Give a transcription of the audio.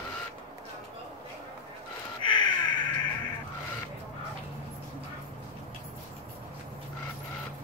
They know now.